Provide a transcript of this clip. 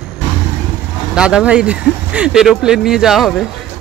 দাদা ভাই এরোপ্লেন নিয়ে যাওয়া হবে।